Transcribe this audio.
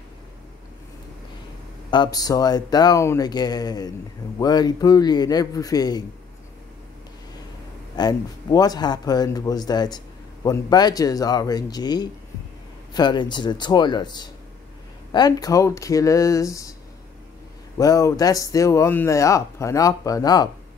Upside down again, whirly-pooly and everything. And what happened was that one Badger's RNG fell into the toilet. And Cold Killers, well, that's still on the up and up and up.